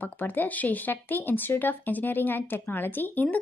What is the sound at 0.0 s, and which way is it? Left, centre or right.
Speech, left.